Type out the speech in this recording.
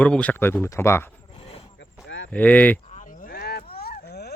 बघू शकताय तुम्ही. थांबा ए.